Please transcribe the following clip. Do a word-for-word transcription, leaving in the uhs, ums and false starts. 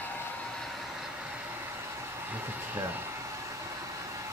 Look at that.